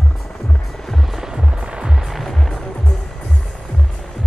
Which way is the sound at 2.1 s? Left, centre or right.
Centre.